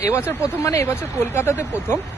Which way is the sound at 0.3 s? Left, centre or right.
Left.